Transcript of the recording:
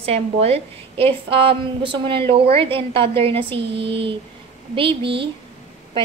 Assemble. If gusto mo ng lowered and toddler na si baby,